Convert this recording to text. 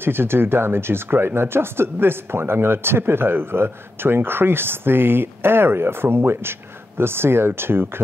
To do damage is great. Now, just at this point, I'm going to tip it over to increase the area from which the CO2